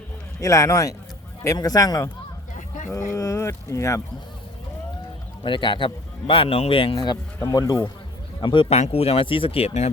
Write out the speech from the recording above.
นี่หลาน้อย เต็มกระสังเรา เออนี่ครับ บรรยากาศครับบ้านหนองแวงนะครับตำบลดู อำเภอปางกูจังหวัดศรีสะเกษนะครับ